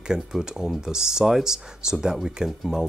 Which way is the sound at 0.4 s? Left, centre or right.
Centre.